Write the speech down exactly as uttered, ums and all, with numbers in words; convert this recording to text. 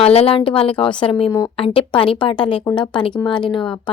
వాళ్ళలాంటి వాళ్ళకి అవసరమేమో. అంటే పని పాట లేకుండా పనికి మాలిన.